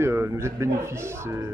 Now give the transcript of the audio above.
Nous êtes bénéfice.